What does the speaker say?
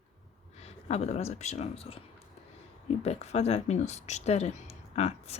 Albo dobra, zapiszę wam wzór. I b kwadrat minus 4ac.